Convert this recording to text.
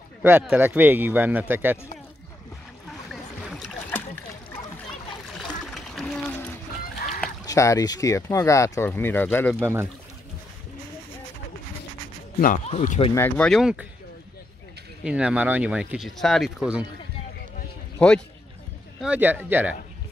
Vettelek végig benneteket. Sári is kijött magától, mire az előbb ment. Na, úgyhogy meg vagyunk. Innen már annyi van, egy kicsit szállítkozunk. Hogy? Na, gyere, gyere!